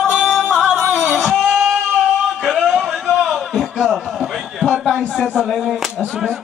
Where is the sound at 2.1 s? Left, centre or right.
Centre.